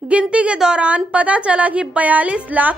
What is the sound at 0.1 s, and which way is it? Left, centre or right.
A woman's voice, right.